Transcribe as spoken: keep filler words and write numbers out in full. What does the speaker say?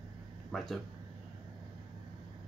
Righto.